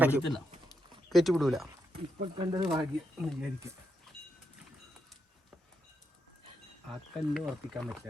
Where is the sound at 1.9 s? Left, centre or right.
Centre.